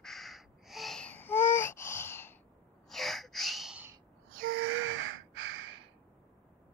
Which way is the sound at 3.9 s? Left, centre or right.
Right.